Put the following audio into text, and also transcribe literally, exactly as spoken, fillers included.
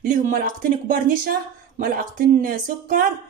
ليهم ملعقتين كبار نشا، ملعقتين سكر.